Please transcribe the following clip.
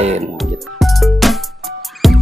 Gitu.